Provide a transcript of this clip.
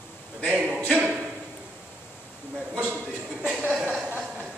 But they ain't gonna kill him. You might wish they did.